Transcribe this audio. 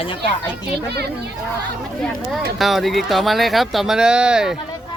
ไอติม เอาเด็กๆต่อมาเลยครับต่อมาเลย